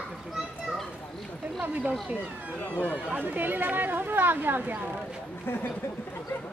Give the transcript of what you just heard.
कितना भी डॉक्टर अभी डेली लगाए हो, आ गया आ गया।